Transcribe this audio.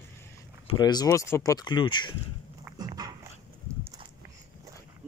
Производство под ключ.